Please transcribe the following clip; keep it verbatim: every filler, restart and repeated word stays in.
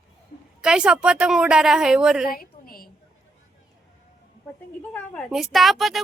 कैसा पतंग उडा रहा है वर. निस्ता पतंग.